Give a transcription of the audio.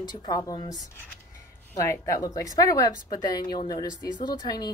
Into problems like that look like spider webs, but then you'll notice these little tiny